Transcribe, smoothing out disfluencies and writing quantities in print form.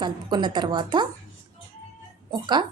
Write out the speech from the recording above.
కలుపుకున్న తర్వాత ఒక